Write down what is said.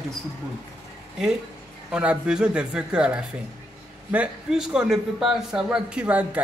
De football. Et on a besoin des vainqueurs à la fin. Mais puisqu'on ne peut pas savoir qui va gagner,